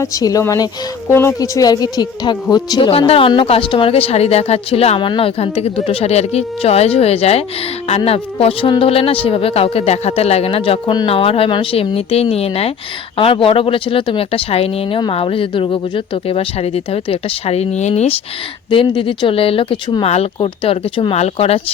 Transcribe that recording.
ছিল, মানে কোনো কিছুই আর কি ঠিকঠাক হচ্ছিল। দোকানদার অন্য কাস্টমারকে শাড়ি দেখাচ্ছিল, আমার না ওইখান থেকে দুটো শাড়ি আর কি চয়েস হয়ে যায়। আর না পছন্দ হলে না সেভাবে কাউকে দেখাতে লাগে না, যখন নেওয়ার হয় মানুষ এমনিতেই নিয়ে নেয়। আমার বড় বলেছিল তুমি একটা শাড়ি নিয়ে নিও, মা বলেছে দুর্গাপুজো তোকে এবার শাড়ি দিতে হবে, তুই একটা শাড়ি নিয়ে নিস। দেন দিদি চলে এলো কিছু মাল করতে, ওর কিছু মাল করা।